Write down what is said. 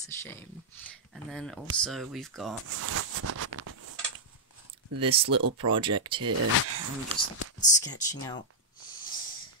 It's a shame. And then also we've got this little project here. I'm just sketching out.